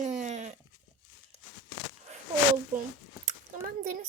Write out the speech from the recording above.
Oldum. Tamam Deniz.